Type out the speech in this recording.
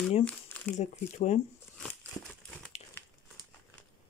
Zakwitły.